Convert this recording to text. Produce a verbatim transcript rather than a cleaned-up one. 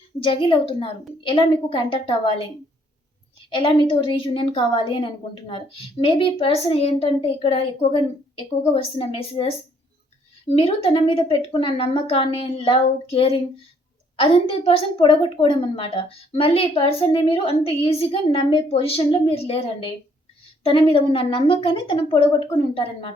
Juggle అవుతున్నారు. ఎలా మీకు కాంటాక్ట్ అవ్వాలి, ఎలా మీతో రీయూనియన్ కావాలి అని అనుకుంటున్నారు. మేబీ పర్సన్ ఏంటంటే ఇక్కడ ఎక్కువగా ఎక్కువగా వస్తున్న మెసేజెస్, మీరు తన మీద పెట్టుకున్న నమ్మకాన్ని, లవ్, కేరింగ్ అదంతా ఈ పర్సన్ పొడగొట్టుకోవడం అనమాట. మళ్ళీ ఈ పర్సన్ని మీరు అంత ఈజీగా నమ్మే పొజిషన్లో మీరు లేరండి. తన మీద ఉన్న నమ్మకాన్ని తను పొడగొట్టుకుని ఉంటారనమాట.